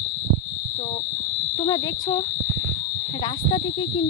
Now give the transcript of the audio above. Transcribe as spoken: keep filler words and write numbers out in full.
তো তোমরা দেখছো রাস্তা থেকে কিন্তু।